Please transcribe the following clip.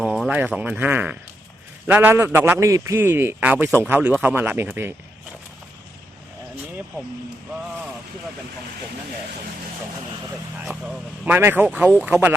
อ๋อไร่ละ2,500แล้วดอกรักนี่พี่เอาไปส่งเขาหรือว่าเขามารับเองครับพี่ อันนี้ผมก็คิดว่าเป็นของผมนั่นแหละผมส่งคนอื่นเขาไปขายเขา ไม่เขามา